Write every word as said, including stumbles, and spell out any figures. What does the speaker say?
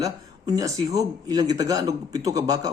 Unya si Job ilang gitagaan og pito ka baka.